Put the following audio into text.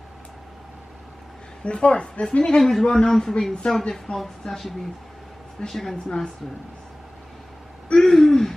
And of course, this minigame is well known for being so difficult to actually beat, especially against masters.